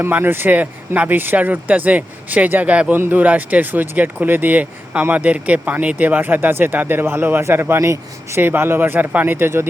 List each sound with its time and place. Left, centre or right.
0.0 s speech: right